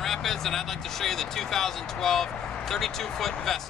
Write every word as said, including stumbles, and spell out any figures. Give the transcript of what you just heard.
Rapids, and I'd like to show you the two thousand twelve thirty-two foot Vesta.